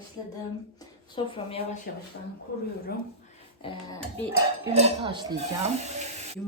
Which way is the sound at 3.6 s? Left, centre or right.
Centre.